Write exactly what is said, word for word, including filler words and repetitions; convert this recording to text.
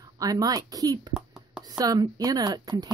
I might keep some in a container.